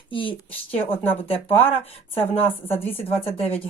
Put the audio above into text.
І ще одна буде пара. Це в нас за 229.